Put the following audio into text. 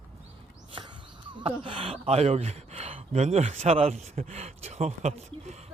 아, 여기 몇 년을 살았는데 처음 알았어.